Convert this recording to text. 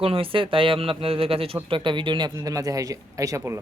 হয়েছে, তাই আমরা আপনাদের কাছে ছোট্ট একটা ভিডিও নিয়ে আপনাদের মাঝে আইসা পড়লাম।